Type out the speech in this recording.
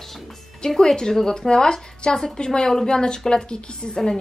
Dziękuję Ci, że to dotknęłaś. Chciałam sobie kupić moje ulubione czekoladki Kisses, ale nie.